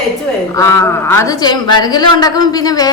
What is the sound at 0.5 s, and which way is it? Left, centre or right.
A woman's voice, centre.